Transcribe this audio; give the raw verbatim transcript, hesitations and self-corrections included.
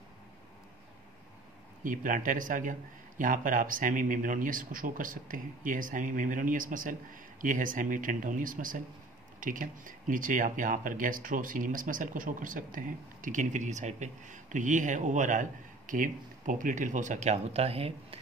ये प्लांटेरिस आ गया। यहाँ पर आप सेमी मेम्ब्रेनियस को शो कर सकते हैं, ये है semi membranous muscle, ये है सेमी टेंडोनियस मसल, ठीक है। नीचे आप यहाँ पर गैस्ट्रोसिनिमस मसल को शो कर सकते हैं, ठीक है, इन्फीरियर साइड पे। तो ये है ओवरऑल के पॉप्लिटियल फोसा क्या होता है।